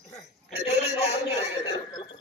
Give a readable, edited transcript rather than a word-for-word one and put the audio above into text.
तेवढं.